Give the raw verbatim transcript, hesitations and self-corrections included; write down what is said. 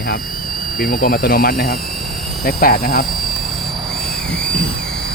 ครับ บินวงกลมอัตโนมัตินะครับ เลขแปดนะครับ